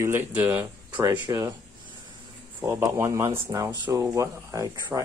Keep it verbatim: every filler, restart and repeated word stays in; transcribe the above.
Regulate the pressure for about one month now. So what I tried.